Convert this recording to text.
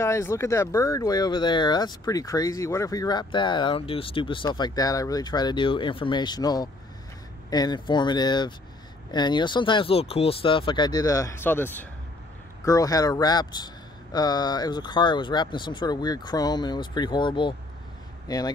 Guys, look at that bird way over there. That's pretty crazy. What if we wrap that? I don't do stupid stuff like that. I really try to do informational and informative. And, you know, sometimes a little cool stuff. Like I saw this girl had a wrapped, it was a car, it was wrapped in some sort of weird chrome, and it was pretty horrible. And I